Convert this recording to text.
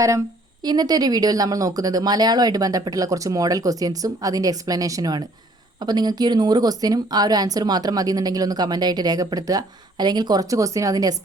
നമസ്കാരം. ഇന്നത്തെ ഒരു വീഡിയോയിൽ നമ്മൾ നോക്കുന്നത് മലയാളമായിട്ട് ബന്ധപ്പെട്ടുള്ള കുറച്ച് മോഡൽ ക്വസ്റ്റ്യൻസും അതിന്റെ എക്സ്പ്ലനേഷനുമാണ്. അപ്പോൾ നിങ്ങൾക്ക് ഈ ഒരു 100 ക്വസ്റ്റ്യനും ആ ഒരു ആൻസർ മാത്രം മതി എന്നുണ്ടെങ്കിൽ ഒന്ന് കമൻറ്റായിട്ട് രേഖപ്പെടുത്തുക. അല്ലെങ്കിൽ കുറച്ച് ക്വസ്റ്റ്യനും അതിന്റെ